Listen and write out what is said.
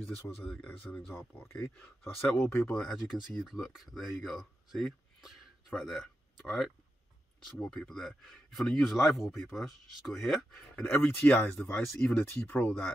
Use this one as an example, okay? So I set wallpaper, as you can see, look, there you go. See? It's right there, all right? It's wallpaper there. If you want to use live wallpaper, just go here. And every TEYES device, even the T Pro that